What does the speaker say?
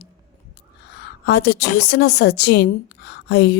అది చూసిన సచిన్ అయ్యో.